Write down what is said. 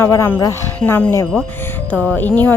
আবার আমরা নাম নেব। তো ইনি।